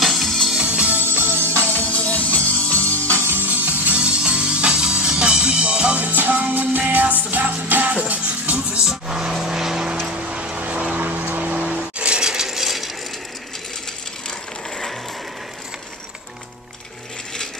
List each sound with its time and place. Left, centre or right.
0.0 s music: centre
0.7 s music: right
1.1 s music: right
1.9 s music: left
3.3 s music: right
3.9 s music: right
5.9 s music: right
9.1 s vehicle: centre
10.0 s vehicle: right
11.1 s music: right
12.2 s mechanisms: centre